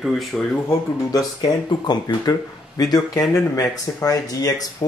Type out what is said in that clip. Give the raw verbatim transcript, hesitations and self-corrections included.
To show you how to do the scan to computer with your Canon Maxify G X four.